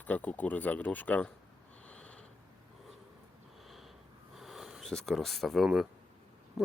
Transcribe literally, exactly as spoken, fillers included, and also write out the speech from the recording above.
Kukurydza, gruszka. Wszystko rozstawione. No.